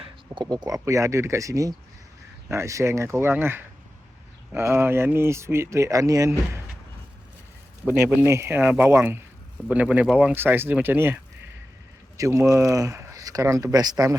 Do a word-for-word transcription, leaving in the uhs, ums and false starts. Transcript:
Pokok-pokok apa yang ada dekat sini nak share dengan korang lah. Uh, yang ni sweet red onion. Benih-benih uh, bawang. Benih-benih bawang saiz dia macam ni lah. Cuma sekarang the best time lah.